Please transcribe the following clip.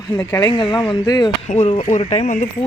இந்த கிளைங்கள்லாம் வந்து ஒரு டைம் வந்து பூ.